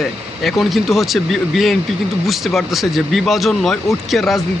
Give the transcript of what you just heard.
এখন কিন্তু হচ্ছে বিএনপি কিন্তু বুঝতে পারতেছে যে বিভাজন নয়, ঐক্যের রাজনীতি।